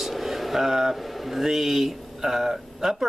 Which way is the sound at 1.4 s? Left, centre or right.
Centre.